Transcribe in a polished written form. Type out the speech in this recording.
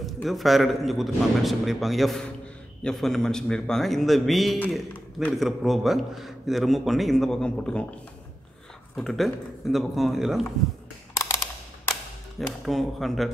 இது ஃபேரட் இங்கே கொடுத்துருப்பாங்க, மென்ஷன் பண்ணியிருப்பாங்க, எஃப்னு மென்ஷன் பண்ணியிருப்பாங்க. இந்த வின்னு இருக்கிற ப்ரோபை இதை ரிமூவ் பண்ணி இந்த பக்கம் போட்டுக்கணும். போட்டுட்டு இந்த பக்கம் இதில் F200.